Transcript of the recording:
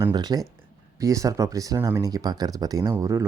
நண்பர்களே, பிஎஸ்ஆர் ப்ராப்பர்ட்டிஸில் நாம் இன்றைக்கி பார்க்குறது பார்த்திங்கன்னா ஒரு